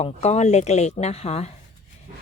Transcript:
2 ก้อนเล็กๆนะคะ